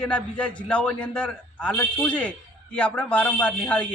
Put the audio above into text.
એના બીજા જિલ્લાઓની અંદર હાલત શું છે એ આપણે વારંવાર નિહાળીએ.